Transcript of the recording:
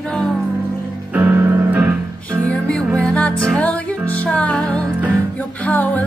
All. Hear me when I tell you, child, your power.